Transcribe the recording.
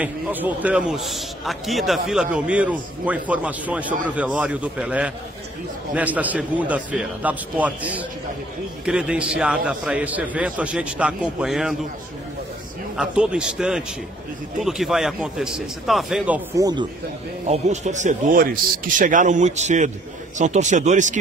Nós voltamos aqui da Vila Belmiro com informações sobre o velório do Pelé nesta segunda-feira. W Sports credenciada para esse evento, a gente está acompanhando a todo instante tudo o que vai acontecer. Você está vendo ao fundo alguns torcedores que chegaram muito cedo. São torcedores que